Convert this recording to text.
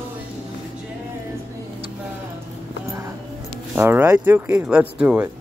All right, Dookie, let's do it.